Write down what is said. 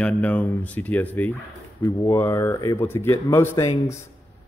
Unknown CTSV. We were able to get most things.